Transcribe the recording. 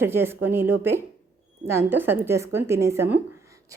చేసుకొని లోపే దాంతో సర్వ్ చేసుకొని తినేసాము.